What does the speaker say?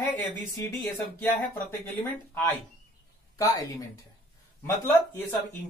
है, ABCD, ये सब क्या है, प्रत्येक एलिमेंट I का एलिमेंट है, मतलब ये सब।